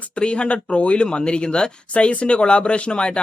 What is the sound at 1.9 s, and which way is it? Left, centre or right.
Speech, left.